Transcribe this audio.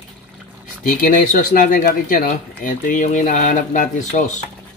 Sticky na yung sauce natin, kakitchen, no? Ito yung hinahanap natin sauce.